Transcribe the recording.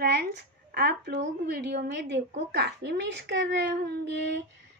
Friends, आप लोग video में देव को काफ़ी मिस कर रहे होंगे।